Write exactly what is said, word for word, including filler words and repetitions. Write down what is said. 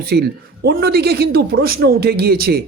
অন্যদিকে কিন্তু প্রশ্ন উঠে গিয়েছে।